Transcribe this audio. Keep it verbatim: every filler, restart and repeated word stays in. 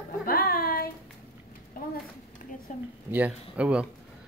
Bye-bye. Come on, let's get some. Yeah, I will.